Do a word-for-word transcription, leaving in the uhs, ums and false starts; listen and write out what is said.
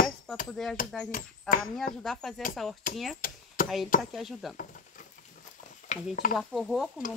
Para poder ajudar a gente, a me ajudar a fazer essa hortinha. Aí ele tá aqui ajudando. A gente já forrou com